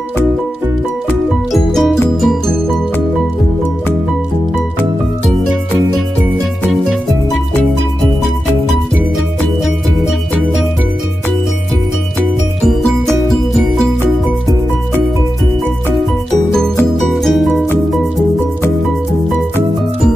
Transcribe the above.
(no speech)